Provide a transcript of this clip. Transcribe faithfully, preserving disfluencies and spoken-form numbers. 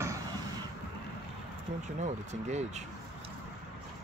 Don't you know it, it's engaged.